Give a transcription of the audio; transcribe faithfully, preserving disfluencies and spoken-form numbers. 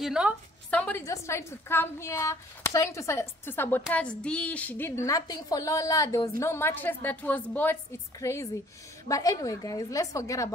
You know, somebody just tried to come here trying to, to sabotage D. She did nothing for Lola. There was no mattress that was bought. It's crazy. But anyway, guys, let's forget about.